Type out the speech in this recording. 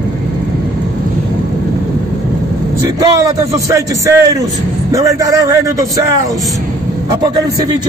Os idólatras, os feiticeiros, não herdarão o reino dos céus. Apocalipse 20.